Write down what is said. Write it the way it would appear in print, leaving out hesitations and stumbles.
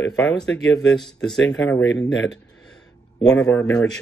If I was to give this the same kind of rating that one of our